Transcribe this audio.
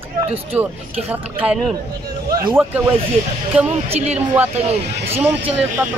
الدستور، كيخرق القانون. هو كوزير، كممثل للمواطنين، ماشي ممثل لل patron.